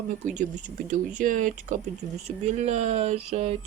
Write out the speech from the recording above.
Pójdziemy sobie do łóżeczka, będziemy sobie leżeć.